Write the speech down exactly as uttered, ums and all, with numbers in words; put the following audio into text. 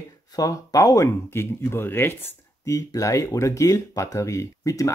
verbauen. Gegenüber rechts die Blei- oder Gelbatterie. Mit dem